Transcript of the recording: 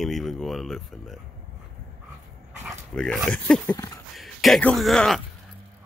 Ain't even going to look for nothing. Look at it. Okay, go, go, go.